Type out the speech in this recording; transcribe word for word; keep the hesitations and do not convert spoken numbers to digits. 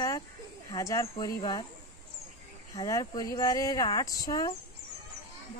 হাজার পরিবার, হাজার পরিবারের আটশো।